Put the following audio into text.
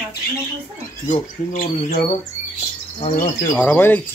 Buna koysana. Yok şimdi o rüzgarda hani ben şey Arabayla gideceğiz.